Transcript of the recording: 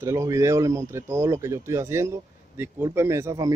Los videos, les mostré todo lo que yo estoy haciendo. Discúlpeme esa familia.